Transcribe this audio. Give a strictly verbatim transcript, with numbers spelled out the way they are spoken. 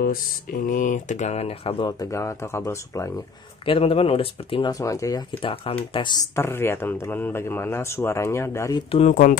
Terus ini tegangan ya, kabel tegang atau kabel supply-nya. Oke teman-teman, udah seperti ini, langsung aja ya kita akan tester ya teman-teman, bagaimana suaranya dari tone control.